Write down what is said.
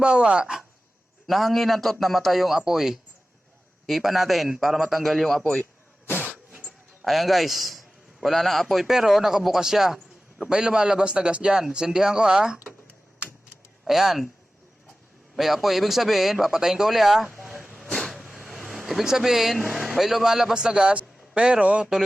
Halimbawa, nahanginan to't namatay yung apoy. Hipan natin para matanggal yung apoy. Ayan guys, wala nang apoy pero nakabukas siya. May lumalabas na gas dyan. Sindihan ko ha. Ayan. May apoy. Ibig sabihin, papatayin ko uli ha. Ibig sabihin, may lumalabas na gas pero tuloy.